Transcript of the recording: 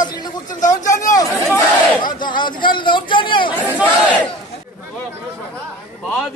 ఇల్లు గుర్తులు దౌర్జన్యం, అధికారులు దౌర్జన్యం.